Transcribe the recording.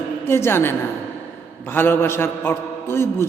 লিখতে জানে না, ভালোবাসার অর্থই বুঝে।